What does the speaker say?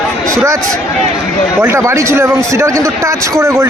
সুরাজ বলটা বাড়ি ছিল এবং সিডার কিন্তু টাচ করে গোল।